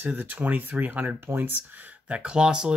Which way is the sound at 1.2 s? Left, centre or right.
Right.